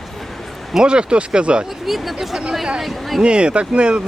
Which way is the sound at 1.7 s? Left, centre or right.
Centre.